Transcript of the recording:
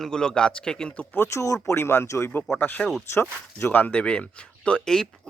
গুলো গাছকে কিন্তু প্রচুর পরিমাণ জৈব পটাশের উৎস যোগান দেবে। তো এই